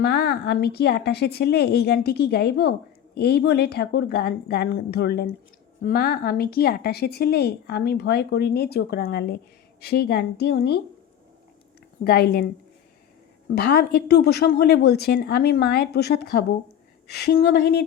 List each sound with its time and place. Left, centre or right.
0.0 s a woman's voice: left
12.0 s a woman's voice: left
13.6 s a woman's voice: left